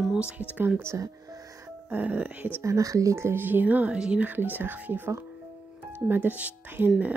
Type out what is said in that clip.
الموس حيت أنا خليت العجينة خليتها خفيفة، ما درتش الطحين.